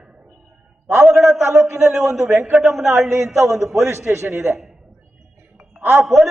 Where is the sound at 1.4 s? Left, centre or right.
Right.